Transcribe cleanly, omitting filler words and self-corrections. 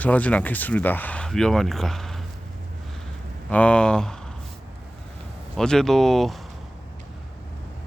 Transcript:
들어가진 않겠습니다. 위험하니까. 어제도.